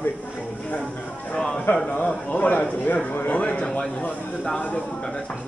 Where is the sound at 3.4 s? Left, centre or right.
Left.